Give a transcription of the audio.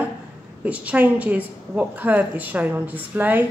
which changes what curve is shown on display.